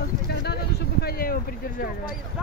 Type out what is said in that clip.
Тогда надо, чтобы хозяева придержали.